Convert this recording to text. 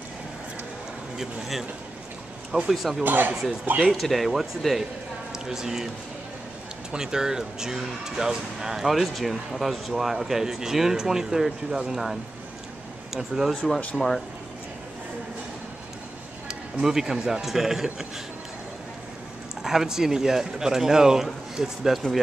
I'm giving a hint. Hopefully some people know what this is. The date today, what's the date? It was the 23rd of June, 2009. Oh, it is June. I thought it was July. Okay, it's June 23rd, 2009. And for those who aren't smart, a movie comes out today. I haven't seen it yet, but I know it's the best movie.